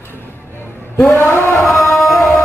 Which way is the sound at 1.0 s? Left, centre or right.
Left.